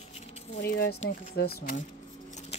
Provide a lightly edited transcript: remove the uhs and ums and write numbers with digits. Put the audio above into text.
What do you guys think of this one?